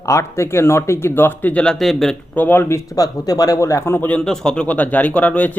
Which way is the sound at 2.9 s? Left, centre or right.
Left.